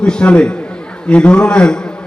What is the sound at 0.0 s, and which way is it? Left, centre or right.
A man's voice, centre.